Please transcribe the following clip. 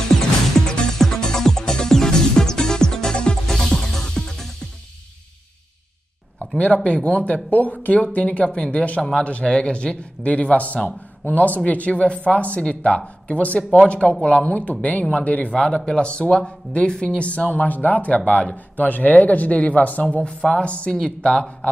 A primeira pergunta é: por que eu tenho que aprender as chamadas regras de derivação? O nosso objetivo é facilitar, porque você pode calcular muito bem uma derivada pela sua definição, mas dá trabalho. Então, as regras de derivação vão facilitar a